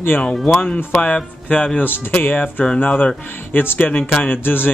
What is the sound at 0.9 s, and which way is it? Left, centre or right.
Speech, left.